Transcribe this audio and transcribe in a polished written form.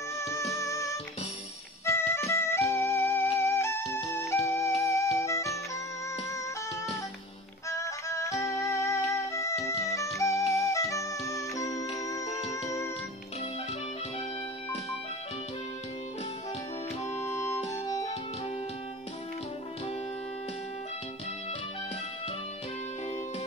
(no speech)